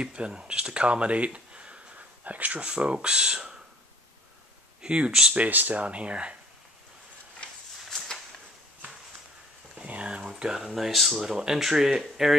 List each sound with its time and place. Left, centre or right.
0.0 s speech: centre
4.8 s speech: centre
5.3 s speech: right
7.9 s a sound: centre
9.8 s speech: right
10.4 s speech: centre